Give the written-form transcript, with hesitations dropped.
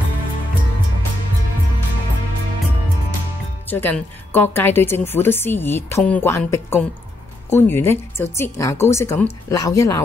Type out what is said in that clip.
最近各界對政府都施以通關逼宮，官員呢就擠牙膏式咁鬧一鬧。